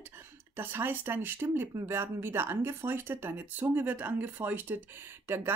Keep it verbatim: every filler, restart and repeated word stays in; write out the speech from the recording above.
Das heißt, deine Stimmlippen werden wieder angefeuchtet, deine Zunge wird angefeuchtet, der